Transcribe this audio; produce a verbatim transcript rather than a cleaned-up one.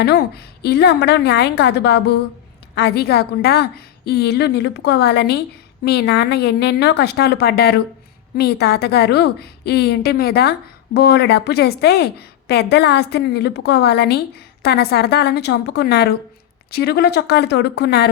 ఇల్లు అమ్మడం న్యాయం కాదు బాబు. అది కాకుండా ఈ ఇల్లు నిలుపుకోవాలని మీ నాన్న ఎన్నెన్నో కష్టాలు పడ్డారు. మీ తాతగారు ఈ ఇంటి మీద బోలెడప్పు చేస్తే పెద్దల ఆస్తిని నిలుపుకోవాలని తన సరదాలను చంపుకున్నారు. చిరుగుల చొక్కాలు తొడుక్కున్నారు.